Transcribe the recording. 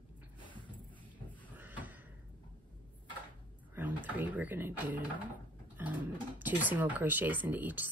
Round 3, we're gonna do 2 single crochets into each